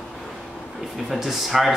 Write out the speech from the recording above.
If I just hard.